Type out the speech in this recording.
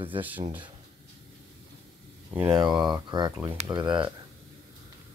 Positioned, you know, correctly. Look at that.